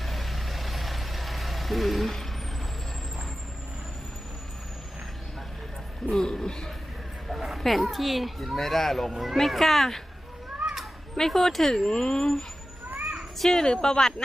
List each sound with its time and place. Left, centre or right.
0.0 s vehicle: centre
6.1 s music: centre
7.3 s a sound: centre
7.9 s a child's voice: centre
11.2 s speech: centre
12.9 s children playing: right
13.4 s speech: centre